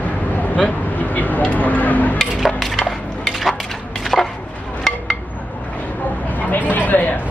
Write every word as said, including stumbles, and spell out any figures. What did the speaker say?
เฮ้ยปิดโค้งหมด ไม่มีเลยอ่ะ